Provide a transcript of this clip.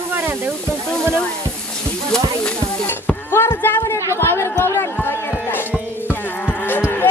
पर जा भने।